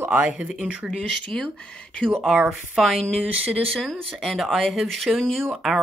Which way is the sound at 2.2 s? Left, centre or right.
Centre.